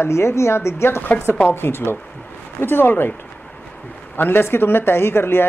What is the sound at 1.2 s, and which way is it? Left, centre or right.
Speech, left.